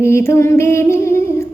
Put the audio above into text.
വിതുമ്പി.